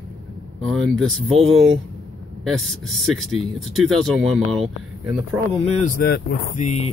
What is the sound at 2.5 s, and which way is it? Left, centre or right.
Speech, centre.